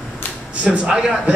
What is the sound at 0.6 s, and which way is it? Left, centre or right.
Speech, right.